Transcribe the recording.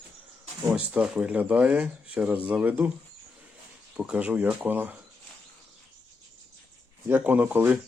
Ось так виглядає. Ще раз заведу, покажу, як воно коли.